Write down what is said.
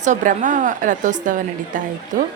So ಬ್ರಹ್ಮ ರಥೋತ್ಸವ ನಡೀತಾ ಇತ್ತು.